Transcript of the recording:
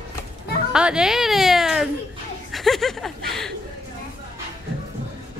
Oh, there it is.